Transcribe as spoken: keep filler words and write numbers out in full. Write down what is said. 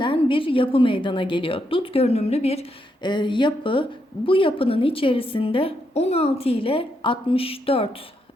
Bir yapı meydana geliyor. Dut görünümlü bir e, yapı. Bu yapının içerisinde on altı ile altmış dört.